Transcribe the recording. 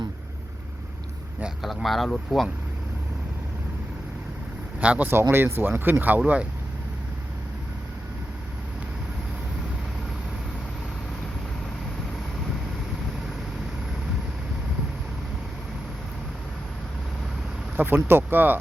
เนี่ยกำลังมาแล้วรถพ่วง ทางก็สองเลนสวนขึ้นเขาด้วย ถ้าฝนตกก็